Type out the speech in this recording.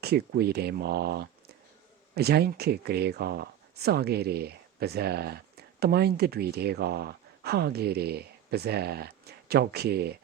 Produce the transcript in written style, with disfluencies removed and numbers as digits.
ခေတ်ကွေထဲမှာအရိုင်းခေတ်ကလေးကစခဲ့တဲ့ပါးစပ်သမိုင်းသစ်တွေထဲကဟခဲ့တဲ့ပါးစပ်ကျောက်ခေတ်။